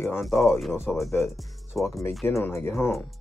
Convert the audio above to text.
Unthawed, you know, stuff like that, so I can make dinner when I get home.